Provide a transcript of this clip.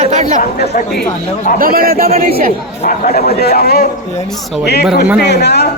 सांगण्यासाठी दमाना दमाना ईशा. आखाड्यामध्ये यावं. ही सवारी बरं म्हणा. कुस्ती आहे ना.